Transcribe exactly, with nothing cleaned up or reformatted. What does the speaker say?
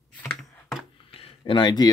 an idea.